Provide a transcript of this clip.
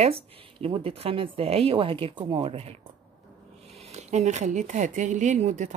لمدة 5 دقايق وهجيلكم واوريها لكم. أنا خليتها تغلي لمدة.